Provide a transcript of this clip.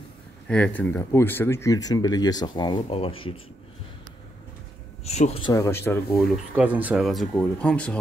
Həyətində. O hissədə gül üçün belə yer saxlanılıb, ağac üçün. Su sayğacları qoyulub, qazın sayğacı qoyulub. Hamısı.